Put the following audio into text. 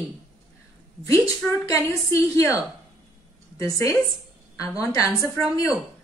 Which fruit can you see here? This is, I want answer from you.